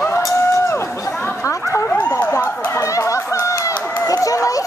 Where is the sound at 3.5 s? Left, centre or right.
Left.